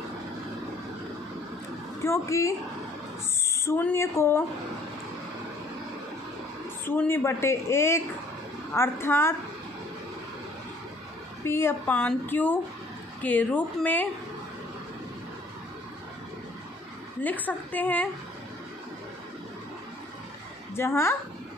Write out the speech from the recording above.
क्योंकि शून्य को 0/1 अर्थात P अपान Q के रूप में लिख सकते हैं, जहां।